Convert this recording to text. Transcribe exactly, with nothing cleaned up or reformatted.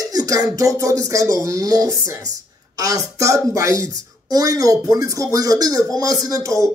If you can doctor this kind of nonsense and stand by it, owning your political position, this is a former senator.